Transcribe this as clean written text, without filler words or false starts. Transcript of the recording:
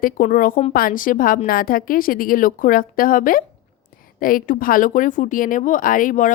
কোনো রকম পানসে ভাব না থাকে সেদিকে লক্ষ্য রাখতে হবে, তাই একটু ভালো করে ফুটিয়ে নেব। আর এই বড়া।